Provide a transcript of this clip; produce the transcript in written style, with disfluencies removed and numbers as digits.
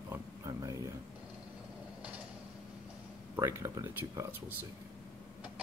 I may break it up into two parts, we'll see.